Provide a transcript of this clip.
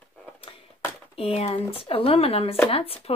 And aluminum is not supposed